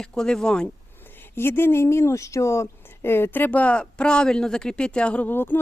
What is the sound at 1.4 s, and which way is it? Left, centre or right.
Speech, left.